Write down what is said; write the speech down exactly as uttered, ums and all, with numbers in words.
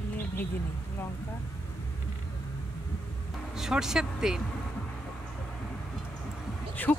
নিয়ে ভেজে নিই। লঙ্কা, সর্ষের তেল।